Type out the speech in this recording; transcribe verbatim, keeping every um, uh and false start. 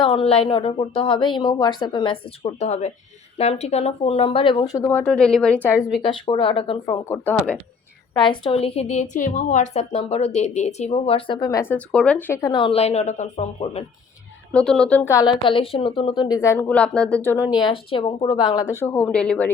Online order করতে হবে, imo হোয়াটসঅ্যাপে মেসেজ করতে হবে, নাম, ঠিকানা, ফোন নাম্বার এবং শুধুমাত্র ডেলিভারি চার্জ বিকাশ করে অর্ডার কনফার্ম করতে হবে। প্রাইসটাও লিখে দিয়েছি, ইমো হোয়াটসঅ্যাপ নাম্বারও দিয়ে দিয়েছি। ইমো হোয়াটসঅ্যাপে মেসেজ করবেন, সেখানে online order confirm করবেন। নতুন নতুন কালার কালেকশন, নতুন নতুন ডিজাইনগুলো আপনাদের জন্য নিয়ে আসছি এবং পুরো বাংলাদেশে হোম ডেলিভারি।